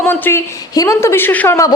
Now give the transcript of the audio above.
মুখ্যমন্ত্রী হিমন্ত বিশ্ব শর্মা।